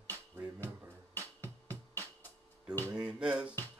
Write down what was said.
Remember doing this.